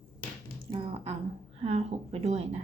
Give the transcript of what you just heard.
ก็เอา56ไปด้วยนะ